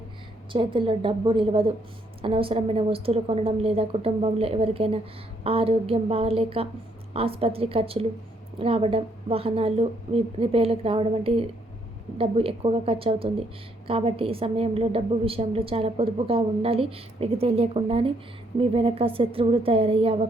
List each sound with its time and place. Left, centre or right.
0.5 s a woman's voice: right